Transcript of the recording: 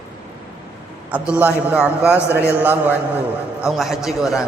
அப்துல்லாஹ் இப்னு Abbas ரலியல்லாஹு அன்ஹு அவங்க ஹஜ்ஜுக்கு வராங்க.